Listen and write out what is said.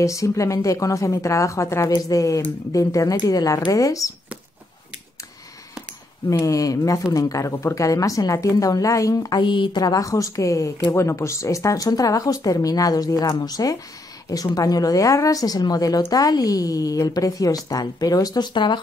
Simplemente conoce mi trabajo a través de internet y de las redes, me hace un encargo, porque además en la tienda online hay trabajos que bueno, pues son trabajos terminados, digamos, ¿eh? Es un pañuelo de arras, es el modelo tal y el precio es tal, pero estos trabajos